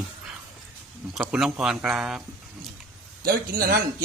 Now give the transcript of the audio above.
ขอบคุณน้องพรครับ เดี๋ยวกินอันนั้น